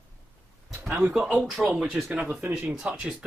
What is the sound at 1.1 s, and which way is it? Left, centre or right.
Speech, centre.